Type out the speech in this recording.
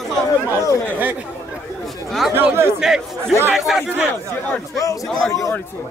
Yo, you next. You next after this. Get Artie. Get Artie.